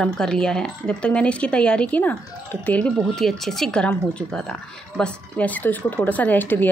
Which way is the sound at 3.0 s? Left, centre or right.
Centre.